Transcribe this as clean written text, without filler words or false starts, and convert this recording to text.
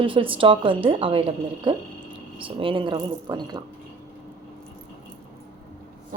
Full stock வந்து available இருக்குது. So வேணுங்கிறவங்க புக் பண்ணிக்கலாம்.